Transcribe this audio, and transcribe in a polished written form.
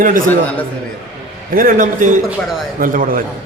എങ്ങനെയുണ്ട് സിനിമ? എങ്ങനെയുണ്ട് അമ്മച്ചി? നല്ല പടമായിരുന്നു.